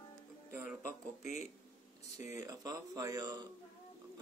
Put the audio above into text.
Jangan lupa copy si apa file.